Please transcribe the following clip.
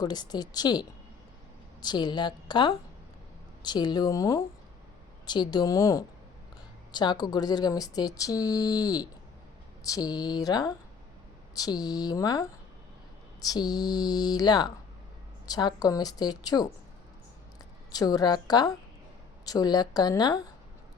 గుడిస్తే చి, చిలక, చిలుము, చిదుము. చాకు గుడి దీర్ఘమిస్తే చీ, చీర, చీమ, చీల. చాకు కొమ్మిస్తే చు, చురక, చులకన.